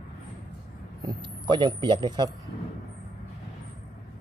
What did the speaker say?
ก็ยังเปียกเลยครับ